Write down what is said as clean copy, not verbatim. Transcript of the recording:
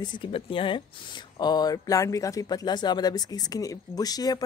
इसकी पत्तियां हैं और प्लांट भी काफ़ी पतला सा, मतलब इसकी स्किन बुशी है।